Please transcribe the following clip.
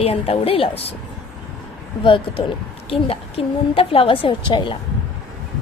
అంతా కూడా ఇలా వస్తుంది వర్క్తో. కిందంతా ఫ్లవర్స్ వచ్చాయి ఇలా.